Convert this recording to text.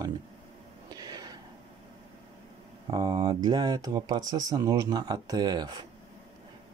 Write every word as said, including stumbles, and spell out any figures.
Для этого процесса нужно А Т Ф.